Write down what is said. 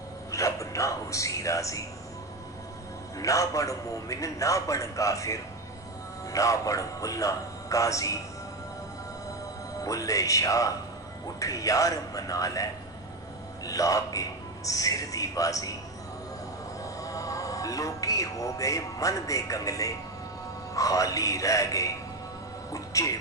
रब ना होसी राज़ी। ना बन मोमिन ना बन काफिर, ना बन मुल्ला काजी। बुल्ले शाह उठ यार मना लै, ला के सिर दी बाजी। लोकी हो गए मन दे कंगले, खाली रह गए उच्चे।